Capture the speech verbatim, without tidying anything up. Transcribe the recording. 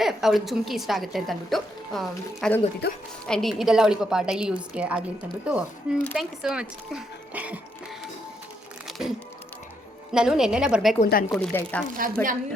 ಅವಳಿಗೆ ಜುಮ್ಕಿ ಇಷ್ಟ ಆಗುತ್ತೆ ಅಂತ ಅಂದ್ಬಿಟ್ಟು ಆಮ್, ಅದೊಂದು ಗೊತ್ತಿತ್ತು. ಆ್ಯಂಡ್ ಇದೆಲ್ಲ ಅವಳಿಗೆ ಪಾಪ ಡೈಲಿ ಯೂಸ್ಗೆ ಆಗಲಿ ಅಂತ ಅಂದ್ಬಿಟ್ಟು. Thank you so much. ನಾನು ನೆನ್ನೆನೇ ಬರಬೇಕು ಅಂತ ಅಂದ್ಕೊಂಡಿದ್ದೆ, ಆಯಿತಾ? ಬಟ್.